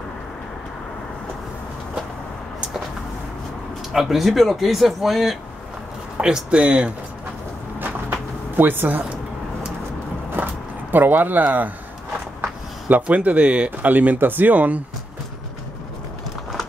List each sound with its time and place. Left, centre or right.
3.9 s speech: centre
6.2 s speech: right
7.8 s a sound: right
10.3 s a sound: right
13.0 s speech: right
13.7 s speech: right